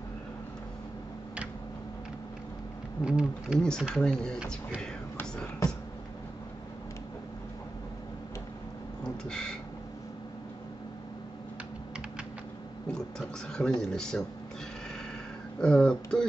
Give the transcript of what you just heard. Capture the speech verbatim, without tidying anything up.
И не сохранять теперь, зараза. Вот уж. Вот так сохранили все. То